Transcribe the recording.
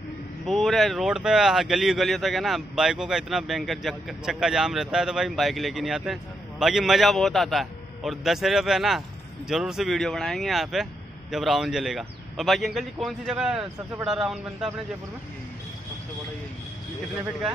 पूरे रोड पे गली गली तक है ना बाइकों का इतना भयंकर चक्का जाम रहता है, तो भाई बाइक लेके नहीं आते। बाकी मज़ा बहुत आता है। और दशहरे पे है ना ज़रूर से वीडियो बनाएंगे यहाँ पे जब रावण जलेगा। और बाकी अंकल जी कौन सी जगह सबसे बड़ा रावण बनता है अपने जयपुर में? सबसे बड़ा यही है। कितने फीट का है?